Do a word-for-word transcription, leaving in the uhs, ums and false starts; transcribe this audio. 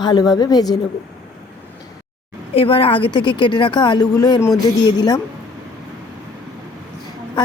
ভালোভাবে ভেজে নেব। এবার আগে থেকে কেটে রাখা আলুগুলো এর মধ্যে দিয়ে দিলাম।